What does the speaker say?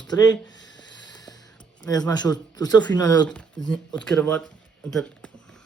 3. Я знаю, що оцю фігню треба відкривати.